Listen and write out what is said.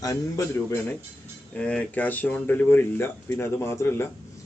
50 രൂപയാണ്. Cash on delivery ഇല്ല. പിന്നെ അത് മാത്രമല്ല,